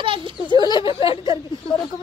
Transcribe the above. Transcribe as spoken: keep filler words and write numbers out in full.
झूले में बैठ कर। और।